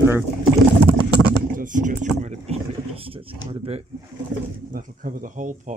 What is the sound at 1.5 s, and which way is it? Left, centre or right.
Speech, right.